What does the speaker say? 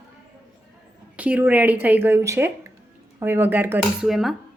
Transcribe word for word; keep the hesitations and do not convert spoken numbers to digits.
ખીરું રેડી થઈ ગયું છે. હવે વઘાર કરીશું એમાં.